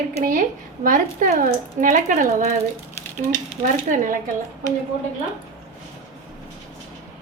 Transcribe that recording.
ஏற்கனவே வறுத்த நிலக்கடலை தான் அது. வறுத்த நிலக்கடலை கொஞ்சம் போட்டுக்கலாம்.